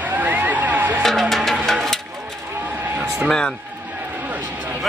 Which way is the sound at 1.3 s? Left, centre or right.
Centre.